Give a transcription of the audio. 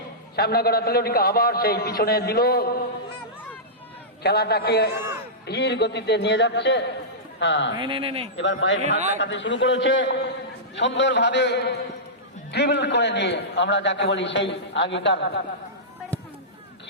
Shyamnagar athletic আবার সেই পিছনে দিল, খেলাটাকে ধীর গতিতে নিয়ে যাচ্ছে। হ্যাঁ, এবার পায়ের ফাঁক দেখাতে শুরু করেছে, সুন্দরভাবে ড্রিবল করে নিয়ে আমরা যাকে বলি সেই আগেকার।